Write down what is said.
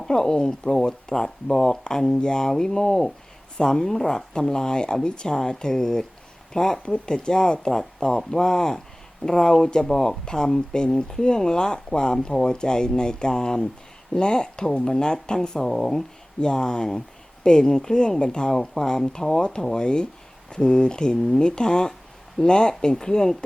พระองค์โปรดตรัสบอกอัญญาวิโมกข์สำหรับทำลายอวิชชาเถิด พระพุทธเจ้าตรัสตอบว่า เราจะบอกธรรมเป็นเครื่องละความพอใจในกามและโทมนัสทั้งสองอย่างเป็นเครื่องบรรเทาความท้อถอย คือถินมิทะ และเป็นเครื่อง